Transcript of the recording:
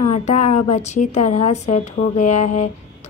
आटा अब अच्छी तरह सेट हो गया है।